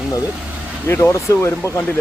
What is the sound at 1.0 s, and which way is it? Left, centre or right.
Speech, left.